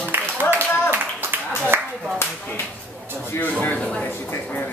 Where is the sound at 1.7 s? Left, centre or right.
Right.